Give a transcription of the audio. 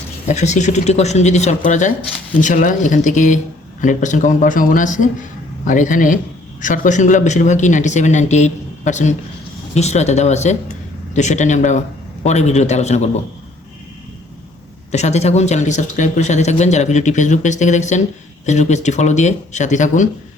166টি question যদি solve করা যায়, ইনশাল্লাহ এখান থেকে 100% কমন পাওয়ার সম্ভাবনা আছে। আর এখানে শর্ট কোশ্চেনগুলো বেশিরভাগই 97-98% নিশ্চয়তা দেওয়া আছে। তো সেটা নিয়ে আমরা পরে ভিডিওতে আলোচনা করব। তো সাথে থাকুন, চ্যানেলটি সাবস্ক্রাইব করে সাথে থাকবেন। যারা ভিডিওটি ফেসবুক পেজ থেকে দেখছেন, ফেসবুক পেজটি ফলো দিয়ে সাথে থাকুন।